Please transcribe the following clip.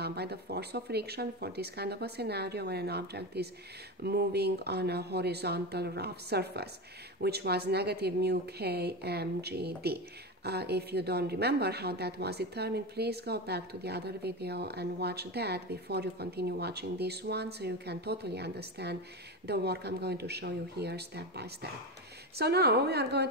By the force of friction for this kind of a scenario when an object is moving on a horizontal rough surface, which was negative mu k mgd. If you don't remember how that was determined, please go back to the other video and watch that before you continue watching this one, so you can totally understand the work I'm going to show you here step by step. So now we are going